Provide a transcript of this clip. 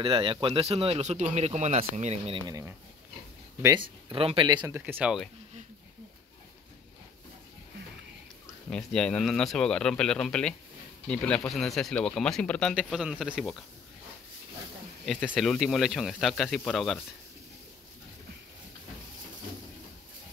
Ya, cuando es uno de los últimos, miren cómo nacen. Miren, miren, miren, miren. ¿Ves? Rómpele eso antes que se ahogue. ¿Ves? Ya, no se ahoga. Rómpele, rómpele. Limpia las fosas nasales y la boca. Más importante, fosas nasales y boca. Este es el último lechón. Está casi por ahogarse.